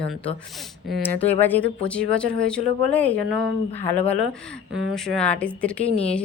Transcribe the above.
তো এবার যেহেতু 25 বছর হয়েছিল বলে এই জন্য ভালো ভালো আর্টিস্টদেরকেই নিয়ে।